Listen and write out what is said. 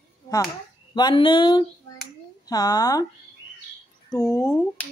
हाँ, 1, हाँ, 2।